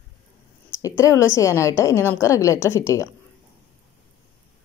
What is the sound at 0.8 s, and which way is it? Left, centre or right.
A woman's voice, centre.